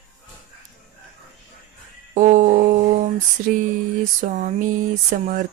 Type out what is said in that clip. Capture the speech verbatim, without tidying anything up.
Om Shri Swami Samarth.